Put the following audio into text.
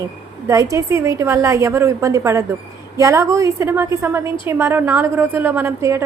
దయచేసి వీటి వల్ల ఎవరు ఇబ్బంది పడద్దు. ఎలాగో ఈ సినిమాకి సంబంధించి మరో 4 రోజుల్లో మనం థియేటర్.